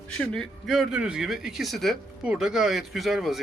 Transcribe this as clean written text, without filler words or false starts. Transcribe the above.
Şimdi gördüğünüz gibi ikisi de burada gayet güzel vaziyette.